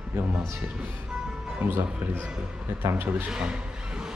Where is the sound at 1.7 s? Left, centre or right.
Right.